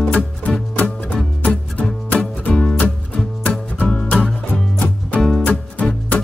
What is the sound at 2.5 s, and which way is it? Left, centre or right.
Music, left.